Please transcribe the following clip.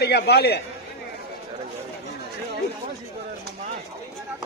Balu.